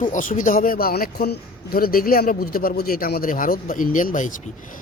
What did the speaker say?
অসুবিধা হবে বা অনেকক্ষণ ধরে দেখলে আমরা বুঝতে পারবো যে এটা আমাদের ভারত বা ইন্ডিয়ান বা এইচপি।